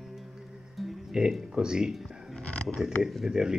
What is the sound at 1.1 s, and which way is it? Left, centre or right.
Speech, centre.